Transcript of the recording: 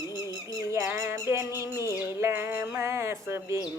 ગયા બેની મેલામાં સબે.